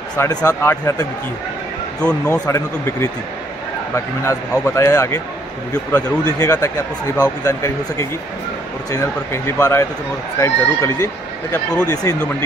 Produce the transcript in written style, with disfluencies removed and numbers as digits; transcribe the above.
7,500-8,000 तक बिकी है, जो 9, 9.5 तक बिक रही थी। बाकी मैंने आज भाव बताया है आगे, तो वीडियो पूरा जरूर देखिएगा ताकि आपको सही भाव की जानकारी हो सकेगी। और चैनल पर पहली बार आए तो चैनल को सब्सक्राइब जरूर कर लीजिए ताकि आपको रोज ऐसे इंदौर मंडी।